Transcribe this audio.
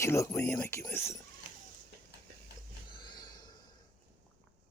İki lokma yemek yemesin.